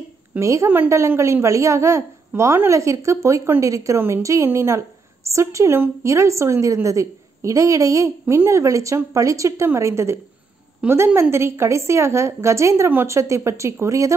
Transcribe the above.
மேகமண்டலங்களின் வழியாக வானுலகிற்கு போய்க் கொண்டிருக்கிறோம் என்று எண்ணினாள். சுற்றிலும் இருள் சூழ்ந்திருந்தது. இடையிடையே மின்னல் வெளிச்சம் பளிச்சிட்டு மறைந்தது. முதன் மந்திரி கடைசியாக கஜேந்திர மோட்சத்தை பற்றி கூறியதும்.